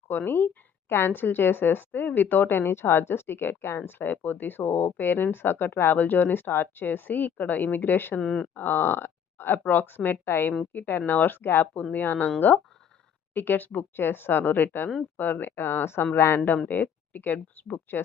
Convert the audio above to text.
చేసుకొని క్యాన్సిల్ చేసేస్తే without any charges ticket cancel అయిపోద్ది. సో పేరెంట్స్ అక్కడ travel journey start చేసి ఇక్కడ ఇమిగ్రేషన్ అప్రాక్సిమేట్ టైంకి 10 అవర్స్ గ్యాప్ ఉంది అనంగా టికెట్స్ బుక్ చేస్తాను. Return for some random date tickets book.